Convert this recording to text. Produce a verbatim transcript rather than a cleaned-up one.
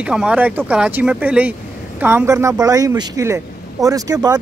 कमा रहा है। एक तो कराची में पहले ही काम करना बड़ा ही मुश्किल है और उसके बाद।